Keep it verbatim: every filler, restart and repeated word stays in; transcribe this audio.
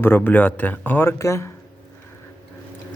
Обробляти арки.